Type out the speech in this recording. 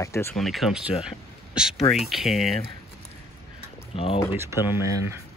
Like this when it comes to spray can. I always put them in.